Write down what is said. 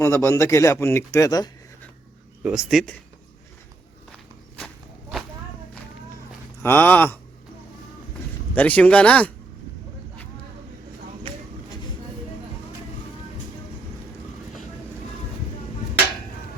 आता बंद केले, आपण निघतोय आता व्यवस्थित. हा तरी शिमगा ना.